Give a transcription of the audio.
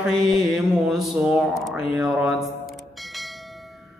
Jahimu su'irat.